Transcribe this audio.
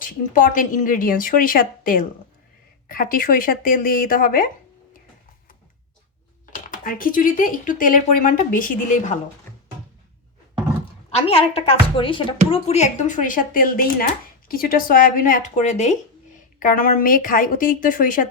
Important ingredients সরিষার তেল। খাঁটি সরিষার তেল দিয়ে দিতে হবে। আর খিচুড়িতে একটু তেলের পরিমাণটা বেশি দিলেই ভালো। আমি আরেকটা কাজ করি, সেটা পুরোপুরি একদম সরিষার তেল দেই না, কিছুটা সয়াবিনও অ্যাড করে দেই, কারণ আমার মেয়ে খায়। অতিরিক্ত সরিষার।